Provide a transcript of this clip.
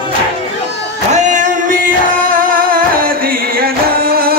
انبیاء دی ادا۔